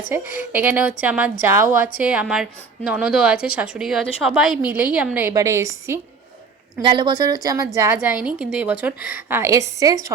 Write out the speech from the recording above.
এখানে হচ্ছে আমার যাও আছে, আমার ননদও আছে, শাশুড়িও আছে, সবাই মিলেই আমরা এবারে এসেছি। গেল বছর হচ্ছে আমার যা যায়নি, কিন্তু এবছর এসছে।